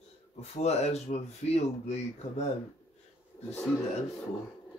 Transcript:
Before it is revealed when you come out, you can see the info.